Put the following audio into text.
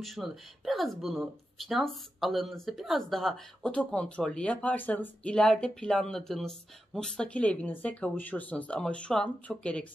Şunu biraz bunu finans alanınızı biraz daha otokontrollü yaparsanız ileride planladığınız mustakil evinize kavuşursunuz. Ama şu an çok gereksiz.